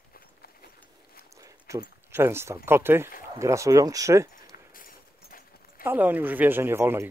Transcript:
Tu często koty grasują trzy, ale on już wie, że nie wolno ich